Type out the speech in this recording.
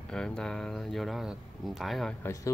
Rồi chúng ta vô đó tải thôi. Hồi xưa.